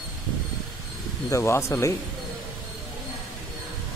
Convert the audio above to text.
இந்த வாசலை.